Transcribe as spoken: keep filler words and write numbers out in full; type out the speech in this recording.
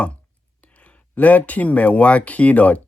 လဲတီမေဝါခီတော့။